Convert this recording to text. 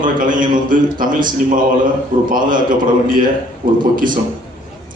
கலைஞன் வந்து தமிழ் சினிமாவால் ஒரு பாதுகாக்கப்பட வேண்டிய ஒரு பொக்கிஷம்.